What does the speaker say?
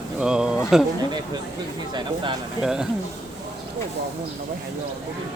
โอ้ อยากได้ผึ้งที่ใส่น้ำตาลนะ โอ้บอกมันเอาไว้หายอ